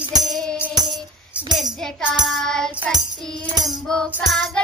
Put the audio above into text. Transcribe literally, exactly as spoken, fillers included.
ಗೆಜ್ಜೆ ಕಾಲ್ ಕತ್ತಿ ರೆಂಬೋ ಕಾಗ.